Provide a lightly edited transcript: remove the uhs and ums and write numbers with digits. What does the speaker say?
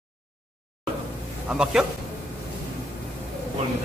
안 바뀌어?